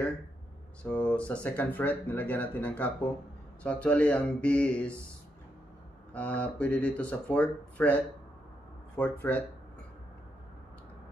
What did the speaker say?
So sa second fret, nilagyan natin ng capo. So actually, ang B is pwede dito sa fourth fret.